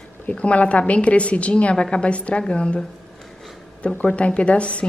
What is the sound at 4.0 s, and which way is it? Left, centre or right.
Speech, left.